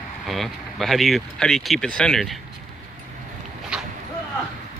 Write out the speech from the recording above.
Huh? But how do you keep it centered?